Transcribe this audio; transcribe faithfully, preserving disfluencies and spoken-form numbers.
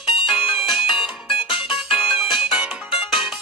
(no speech)